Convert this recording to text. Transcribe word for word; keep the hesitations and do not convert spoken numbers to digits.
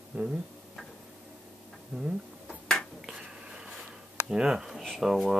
Mm-hmm. Mm-hmm. Yeah, so.